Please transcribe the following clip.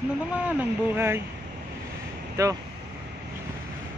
Na naman ang buhay. Ito.